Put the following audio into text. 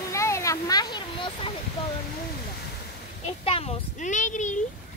Una de las más hermosas de todo el mundo. Estamos Negril,